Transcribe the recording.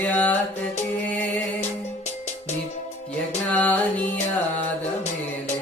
ಯಾತಕೆ ನಿತ್ಯ ಜ್ಞಾನಿಯಾದ ಮೇಲೆ.